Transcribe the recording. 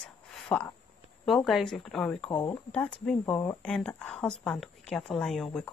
Far. Well, guys, you could all recall that Bimbo and her husband Okiki Afolayan were.